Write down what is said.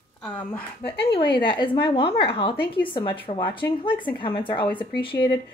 But anyway, that is my Walmart haul. Thank you so much for watching. Likes and comments are always appreciated.